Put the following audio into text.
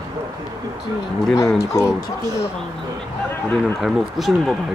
그치. 우리는 그거 깊이 들어가면. 우리는 발목 부시는 법.